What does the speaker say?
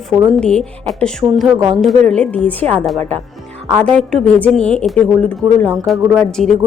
ফোড়ন দিয়ে একটা সুন্দর গন্ধ বেরোলে দিয়েছি আদা বাটা। আদা একটু ভেজে নিয়ে এতে হলুদ গুঁড়ো, লঙ্কা গুঁড়ো আর জিরে গুঁড়ো।